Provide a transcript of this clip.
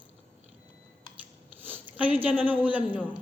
Kayo dyan, anong ulam nyo?